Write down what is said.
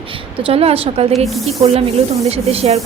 তো চলো আজ সকাল থেকে কী কী করলাম এগুলো তোমাদের সাথে শেয়ার।